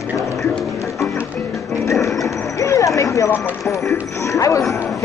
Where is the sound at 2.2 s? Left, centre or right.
Left.